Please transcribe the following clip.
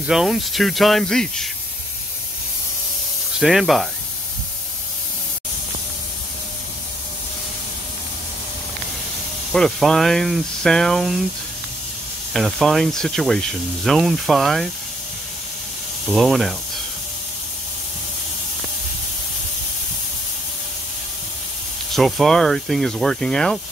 Zones 2 times each. Stand by. What a fine sound and a fine situation. Zone 5 blowing out. So far, everything is working out.